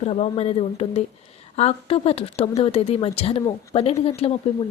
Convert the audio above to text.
ప్రభావం అనేది ఉంటుంది. అక్టోబర్ 9వ తేదీ మధ్యాహ్నము 12:33.